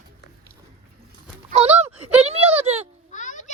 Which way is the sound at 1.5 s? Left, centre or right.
Centre.